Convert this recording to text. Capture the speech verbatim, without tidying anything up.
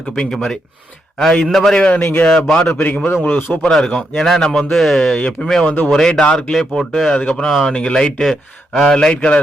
Pink மாதிரி. அஹ் இந்த மாதிரி நீங்கள் பார்டர் பிரிக்கும் போது உங்களுக்கு சூப்பராக இருக்கும். ஏன்னா நம்ம வந்து எப்பயுமே வந்து ஒரே டார்க்லேயே போட்டு அதுக்கப்புறம் நீங்கள் light light colour.